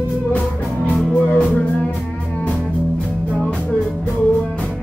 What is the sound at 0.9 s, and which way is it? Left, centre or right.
Music, left.